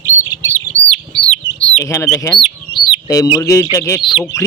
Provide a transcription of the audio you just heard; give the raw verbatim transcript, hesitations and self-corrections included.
এখানে দেখেন, এই মুরগিটাকে ঠুকরি।